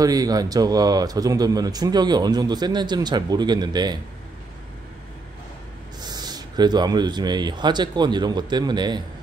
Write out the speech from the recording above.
배터리가 저가 저 정도면 충격이 어느 정도 셌는지는 잘 모르겠는데, 그래도 아무래도 요즘에 이 화재건 이런 것 때문에.